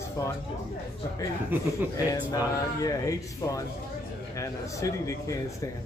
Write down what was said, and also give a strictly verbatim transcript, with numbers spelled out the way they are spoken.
Fun, right? And uh, yeah, hate's fun, and a city that can't stand.